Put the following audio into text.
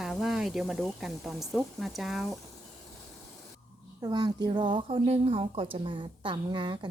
ไว้ เดี๋ยวมาดูกั๋นต๋อนสุกนะเจ้า ระหว่างตี้รอข้าวนึ่ง เฮาก็จะมาต๋ำงากั๋น